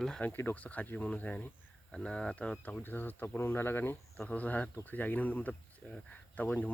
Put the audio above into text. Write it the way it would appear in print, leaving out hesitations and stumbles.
कारण की डोकसं खाची म्हणून आहे. आणि आता जसं तपन होऊन राहिला का नाही, तसं तसं हा डोकसं जागी मतलब तपन.